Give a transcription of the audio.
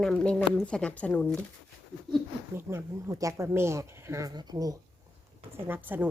แมงนำมันสนับสนุนดิ แมงนำมันหูจักว่าแม่หาอันนี้ สนับสนุน